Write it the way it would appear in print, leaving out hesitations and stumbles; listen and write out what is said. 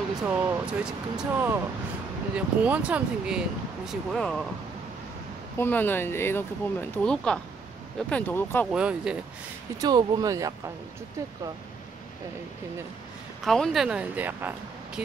여기서 저희 집 근처 이제 공원처럼 생긴 곳이고요. 보면은 이제 이렇게 보면 도로가, 옆에는 도로가고요. 이제 이쪽을 보면 약간 주택가, 예, 이렇게 있는, 가운데는 이제 약간.